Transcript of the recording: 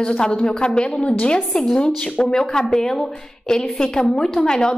Resultado do meu cabelo, no dia seguinte, o meu cabelo ele fica muito melhor.